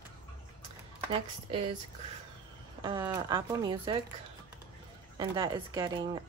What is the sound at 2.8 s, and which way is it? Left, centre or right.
Speech, centre.